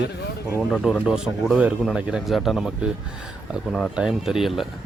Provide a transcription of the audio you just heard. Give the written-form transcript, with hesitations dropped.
ஒரு 1.5 to 2 வருஷம் கூடவே இருக்கும்னு நினைக்கிறேன். எக்ஸாக்டாக நமக்கு அதுக்குண்டான டைம் தெரியலை.